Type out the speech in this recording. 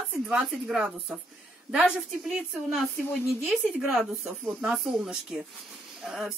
20 градусов. Даже в теплице у нас сегодня 10 градусов, вот на солнышке.